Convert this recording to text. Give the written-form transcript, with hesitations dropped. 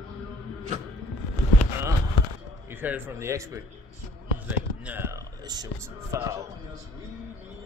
You heard it from the expert. He's like, no, that shit was a foul.